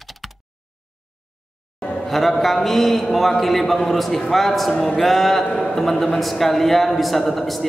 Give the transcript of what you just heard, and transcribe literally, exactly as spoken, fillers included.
Harap kami mewakili pengurus Ikhfat, semoga teman-teman sekalian bisa tetap istiqomah.